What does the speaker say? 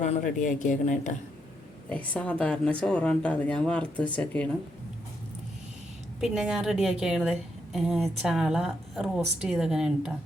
റെഡിയാക്കിയേക്കണേ കേട്ടോ. സാധാരണ ചോറാണ് കേട്ടോ, അത് ഞാൻ വാർത്ത് വെച്ചൊക്കെയാണ്. പിന്നെ ഞാൻ റെഡിയാക്കിയേക്കണത് ചാള റോസ്റ്റ് ചെയ്തൊക്കെയാണ് കേട്ടോ.